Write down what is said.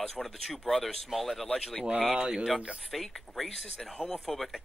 As one of the two brothers Smollett allegedly paid to conduct a fake, racist, and homophobic.